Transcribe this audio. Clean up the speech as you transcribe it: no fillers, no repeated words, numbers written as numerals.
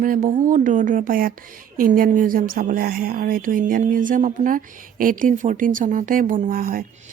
মানে বহুত দূৰৰ দূৰৰ পৰা ইয়াত ইণ্ডিয়ান মিউজিয়াম চাবলৈ আহে। আৰু এইটো ইণ্ডিয়ান মিউজিয়াম আপোনাৰ 1814 চনতে বনোৱা হয়।